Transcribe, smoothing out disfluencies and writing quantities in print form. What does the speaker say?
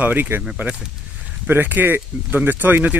Fabryque, me parece. Pero es que donde estoy no tiene